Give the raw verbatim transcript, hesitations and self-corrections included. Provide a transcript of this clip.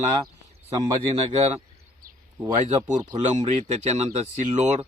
संभाजीनगर, वैजापूर, फुलंब्री, त्याच्यानंतर सिल्लोड.